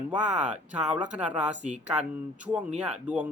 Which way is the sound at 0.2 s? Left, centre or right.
Centre.